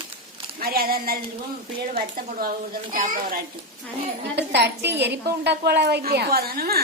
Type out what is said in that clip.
மாதிரி அதான் இருந்தாலும் இருக்கும். பிள்ளைகள் வருத்தப்படுவாங்க, ஒரு தடவை சாப்பிட வராட்டு. இப்ப தட்டி எரிப்ப உண்டாக்குவாளா இல்லையா? போதானமா.